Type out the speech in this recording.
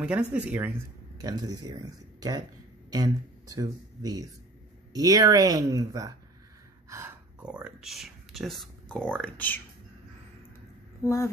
We get into these earrings. Get into these earrings. Get into these earrings. Gorge. Just gorge. Love.